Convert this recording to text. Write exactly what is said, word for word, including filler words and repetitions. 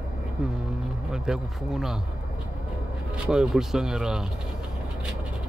음, 배고프구나. 어이, 불쌍해라.